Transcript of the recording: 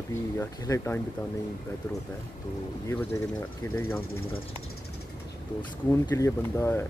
भी अकेले टाइम बिताना ही बेहतर होता है। तो ये वजह कि मैं अकेले यहाँ घूम रहा था, तो सुकून के लिए बंदा।